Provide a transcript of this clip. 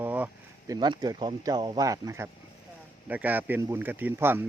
เป็นวันเกิดของเจ้าอาวาสนะครับ แล้วก็เป็นบุญกฐินพร้อม